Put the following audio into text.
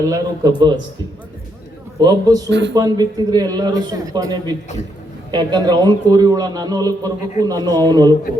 ಎಲ್ಲರೂ ಕಬ್ಬ ಹಚ್ತೀವಿ. ಒಬ್ಬ ಸೂರ್ಪಾನ್ ಬಿತ್ತಿದ್ರೆ ಎಲ್ಲರೂ ಸೂರ್ಪಾನೇ ಬಿತ್ತೀವಿ. ಯಾಕಂದ್ರೆ ಅವನ ಕೋರಿ ಹುಳ ನಾನು ಹೊಲಕ್ಕೆ ಬರ್ಬೇಕು, ನಾನು ಅವನ ಹೊಲಕ್ಕೆ.